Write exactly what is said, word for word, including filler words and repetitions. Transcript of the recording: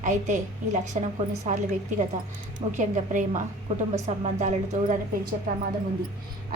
అయితే ఈ లక్షణం కొన్నిసార్లు వ్యక్తిగత, ముఖ్యంగా ప్రేమ, కుటుంబ సంబంధాలలో దూరాన్ని పెంచే ప్రమాదం ఉంది.